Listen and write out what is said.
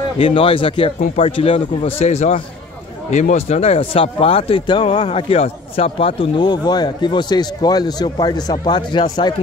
E nós aqui compartilhando com vocês, ó. E mostrando aí, ó, sapato então, ó, aqui, ó, sapato novo, olha, aqui você escolhe o seu par de sapatos, já sai com